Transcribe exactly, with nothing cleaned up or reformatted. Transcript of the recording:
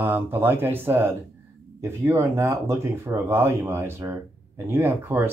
Um, but like I said, if you are not looking for a volumizer and you have coarse